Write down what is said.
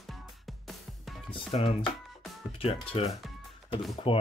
You can stand the projector at the required